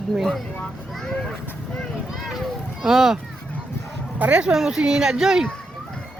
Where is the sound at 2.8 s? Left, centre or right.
Centre.